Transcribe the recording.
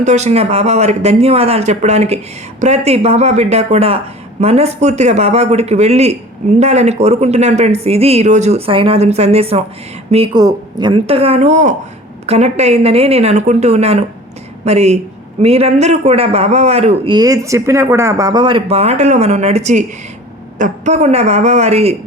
సంతోషంగా బాబావారికి ధన్యవాదాలు చెప్పడానికి ప్రతి బాబా బిడ్డ కూడా మనస్ఫూర్తిగా బాబా గుడికి వెళ్ళి ఉండాలని కోరుకుంటున్నాను ఫ్రెండ్స్. ఇది ఈరోజు సాయినాథుని సందేశం. మీకు ఎంతగానో కనెక్ట్ అయిందనే నేను అనుకుంటూ ఉన్నాను. మరి మీరందరూ కూడా బాబావారు ఏది చెప్పినా కూడా బాబావారి బాటలో మనం నడిచి తప్పకుండా బాబావారి